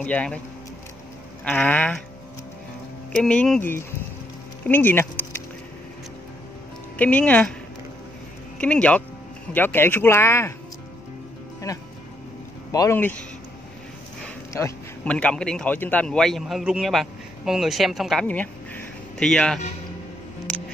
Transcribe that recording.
Vàng đây. À, cái miếng gì? Cái miếng gì nè? Cái miếng vỏ kẹo sô cô la. Đây nè. Bỏ luôn đi. Rồi, mình cầm cái điện thoại trên tay mình quay hơi rung nha bạn. Mọi người xem thông cảm giùm nhé. Thì.